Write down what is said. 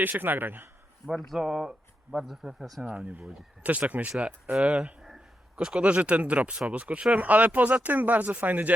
Dzisiejszych nagrań. Bardzo, bardzo profesjonalnie było dzisiaj. Też tak myślę. Tylko szkoda, że ten drop słabo skoczyłem, ale poza tym bardzo fajny dzień.